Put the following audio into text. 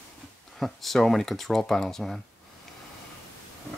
So many control panels, man.